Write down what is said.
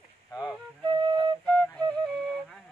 हाँ।